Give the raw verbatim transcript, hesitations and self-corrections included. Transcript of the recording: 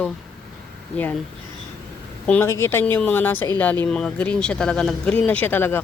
Yan. Kung nakikita niyo yung mga nasa ilalim, mga green siya talaga, nag-green na siya talaga.